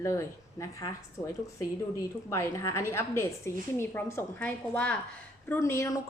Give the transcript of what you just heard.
เลยนะคะ สวยทุกสีดูดีทุกใบนะคะ อันนี้อัปเดตสีที่มีพร้อมส่งให้เพราะว่ารุ่นนี้น้องนุก